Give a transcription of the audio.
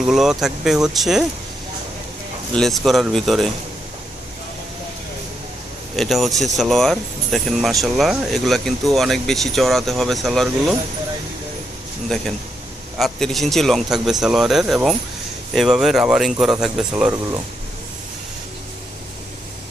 গুলো থাকবে হচ্ছে লেস করার ভিতরে। এটা হচ্ছে সালোয়ার, দেখেন মাশাআল্লাহ, এগুলা কিন্তু অনেক বেশি চড়াতে হবে সালোয়ারগুলো। দেখেন 38 ইঞ্চি লং থাকবে সালোয়ারের এবং এভাবে রাবারিং করা থাকবে সালোয়ারগুলো।